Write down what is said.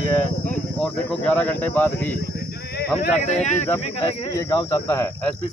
है। और देखो 11 घंटे बाद भी हम चाहते हैं कि जब एसपी ये गांव चाहता है, एसपी।